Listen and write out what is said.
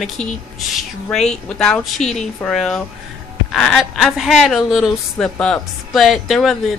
To keep straight without cheating for real. I've had a little slip ups, but there wasn't.